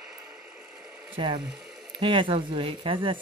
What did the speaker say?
Jam. Hey guys, I was doing. Guys, that's